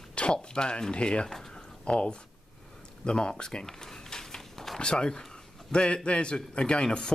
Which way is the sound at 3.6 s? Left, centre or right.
Centre.